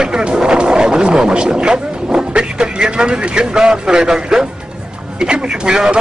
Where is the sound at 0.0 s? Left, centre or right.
Right.